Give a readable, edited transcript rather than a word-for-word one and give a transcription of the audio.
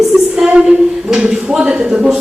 Системі будуть входити також.